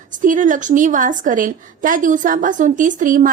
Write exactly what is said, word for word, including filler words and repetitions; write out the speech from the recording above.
स्थिर लक्ष्मी वास करेल. त्या दिवसापासून ती स्त्री.